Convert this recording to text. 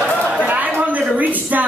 That I wanted to reach down.